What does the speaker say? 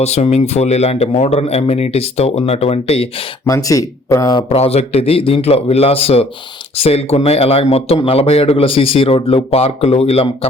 Swimming pool ఇలాంటి modern అమ్యూనిటీస్తో ఉన్నటువంటి మంచి ప్రాజెక్ట్ ఇది. దీంట్లో విల్లాస్ సేల్కు ఉన్నాయి. అలాగే మొత్తం 40 అడుగుల సీసీ రోడ్లు, పార్కులు ఇలా.